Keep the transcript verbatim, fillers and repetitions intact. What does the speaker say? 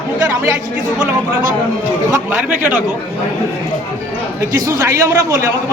আমি আইছি কিছু বলে আমাকে বলে, বাপ, আমাকে মারবে কে ডাকো, কিছু যাই আমরা বলি আমাকে।